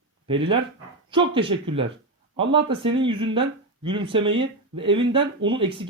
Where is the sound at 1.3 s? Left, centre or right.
Centre.